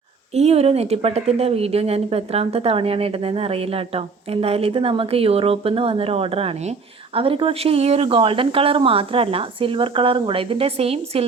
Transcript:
ഈ ഒരു നെറ്റിപ്പട്ടത്തിന്റെ വീഡിയോ ഞാനിപ്പോൾ എത്രാമത്തെ തവണയാണ് ഇടുന്നതെന്ന് അറിയില്ല കേട്ടോ. എന്തായാലും ഇത് നമുക്ക് യൂറോപ്പിൽ നിന്ന് വന്നൊരു ഓർഡറാണേ. അവർക്ക് പക്ഷേ ഈ ഒരു ഗോൾഡൻ കളർ മാത്രമല്ല, സിൽവർ കളറും കൂടെ, ഇതിന്റെ സെയിം.